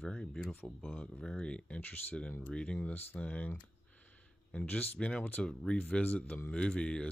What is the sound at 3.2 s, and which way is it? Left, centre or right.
Speech, left.